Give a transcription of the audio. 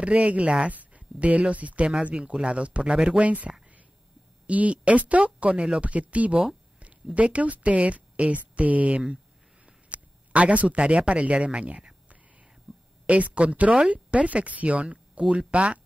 Reglas de los sistemas vinculados por la vergüenza. Y esto con el objetivo de que usted haga su tarea para el día de mañana. Es control, perfección, culpa,